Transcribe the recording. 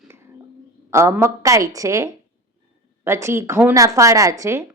મકાઈ છે, પછી ઘઉંના ફાળા છે.